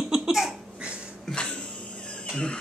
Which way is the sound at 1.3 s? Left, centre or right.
Left.